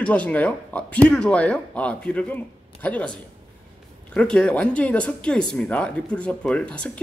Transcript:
좋아하신가요? 아, B를 좋아해요? 아, B를 그럼 가져가세요. 그렇게 완전히 다 섞여 있습니다. 리플 서플 다 섞여.